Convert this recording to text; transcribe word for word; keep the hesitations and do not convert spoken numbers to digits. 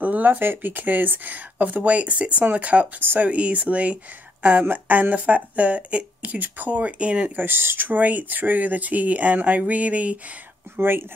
Love it because of the way it sits on the cup so easily, um, and the fact that it you just pour it in and it goes straight through the tea, and I really rate that.